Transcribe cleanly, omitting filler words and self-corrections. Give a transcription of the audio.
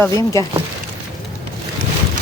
Alayım gel.